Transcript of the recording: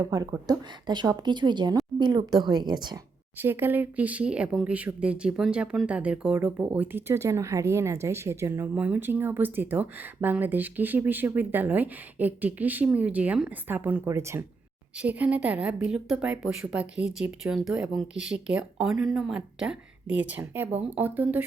ব্যবহার করতো, তা সব কিছুই যেন বিলুপ্ত হয়ে গেছে। সেকালের কৃষি এবং কৃষকদের জীবনযাপন, তাদের গৌরব ও ঐতিহ্য যেন হারিয়ে না যায়, সেজন্য ময়মনসিংহে অবস্থিত বাংলাদেশ কৃষি বিশ্ববিদ্যালয় একটি কৃষি মিউজিয়াম স্থাপন করেছেন। সেখানে তারা বিলুপ্তপ্রায় পশু পাখি, জীবজন্তু এবং কৃষিকে অনন্য মাত্রা দিয়েছেন এবং অত্যন্ত।